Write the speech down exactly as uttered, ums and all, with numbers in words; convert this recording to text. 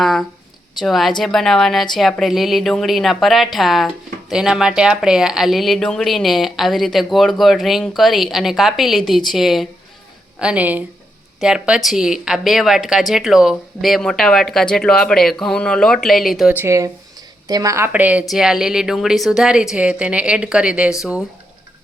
જો આજે બનાવવાના છે આપણે લીલી ડુંગળીના પરાઠા, તો એના માટે આપણે આ લીલી ડુંગળીને આવી રીતે ગોળ ગોળ રિંગ કરી અને કાપી લીધી છે. અને ત્યાર પછી આ બે વાટકા જેટલો, બે મોટા વાટકા જેટલો આપણે ઘઉંનો લોટ લઈ લીધો છે. તેમાં આપણે જે આ લીલી ડુંગળી સુધારી છે તેને એડ કરી દઈશું.